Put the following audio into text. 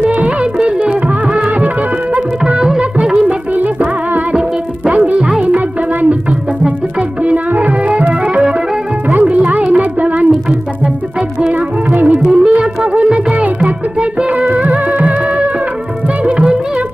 मैं दिल हार के, पछताऊं न कहीं मैं दिल हार के। रंग लाए न जवानी की कसक सजना, रंग लाए न जवानी की कसक सजना, कहीं दुनिया को हो न जाए तक सजना, कहीं दुनिया।